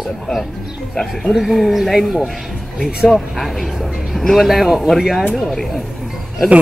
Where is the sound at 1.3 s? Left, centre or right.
Centre.